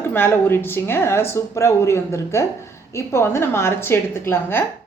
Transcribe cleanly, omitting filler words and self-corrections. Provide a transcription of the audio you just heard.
மேலே ஊறிடுச்சிங்க. நல்லா சூப்பராக ஊறி வந்திருக்கு. இப்போ வந்து நம்ம அரைச்சி எடுத்துக்கலாங்க.